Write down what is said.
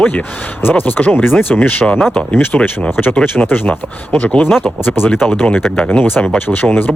Зараз розкажу вам різницю між НАТО і між Туреччиною, хоча Туреччина теж в НАТО. Отже, коли в НАТО оце позалітали дрони і так далі. Ну, ви самі бачили, що вони зробили.